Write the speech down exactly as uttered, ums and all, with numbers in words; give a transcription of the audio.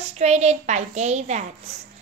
Illustrated by Dave Etz.